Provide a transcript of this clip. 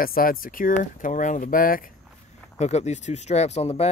That side secure, come around to the back, hook up these two straps on the back.